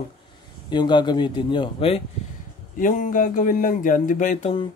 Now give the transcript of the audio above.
Yung gagamitin nyo. Okay? Yung gagawin lang dyan, di ba itong